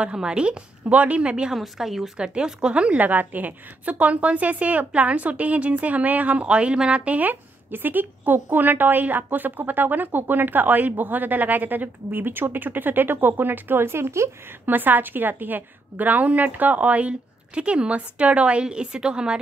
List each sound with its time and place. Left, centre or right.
0.0 s a woman's voice: centre
1.5 s speech: centre
2.1 s a woman's voice: centre
7.2 s a woman's voice: right
14.7 s a woman's voice: right; by 19.4 s centre